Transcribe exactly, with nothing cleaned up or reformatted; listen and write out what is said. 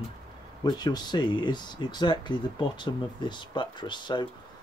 Which you'll see is exactly the bottom of this buttress. So.